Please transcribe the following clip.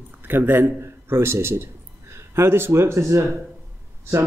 can then process it. How this works, this is a